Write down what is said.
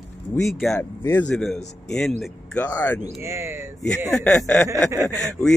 We got visitors in the garden. Yes, yes. We